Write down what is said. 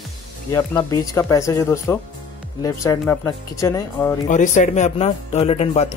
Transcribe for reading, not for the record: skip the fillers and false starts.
ये अपना बीच का पैसेज है दोस्तों। लेफ्ट साइड में अपना किचन है और इस साइड में अपना toilet and bathroom.